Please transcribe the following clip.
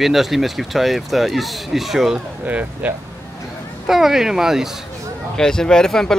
Vi endte også lige med at skifte tøj efter isshowet. Ja. Der var rimelig meget is. Christian, hvad er det for en ballon?